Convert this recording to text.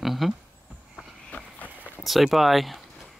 Say bye.